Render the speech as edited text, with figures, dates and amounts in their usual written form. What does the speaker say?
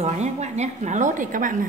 Gói nhé các bạn nhé. Lá lốt thì các bạn.